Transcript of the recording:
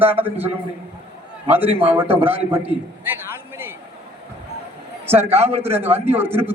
சொல்ல முடியும்? மதுரை மாவட்டம் விராலிப்பட்டி. சார், காவல்துறை அந்த வண்டி ஒரு திருப்பு.